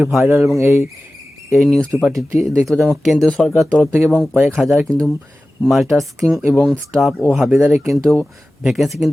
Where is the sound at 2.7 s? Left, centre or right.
Centre.